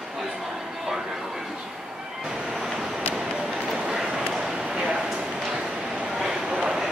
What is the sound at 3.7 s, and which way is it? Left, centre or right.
Train, centre.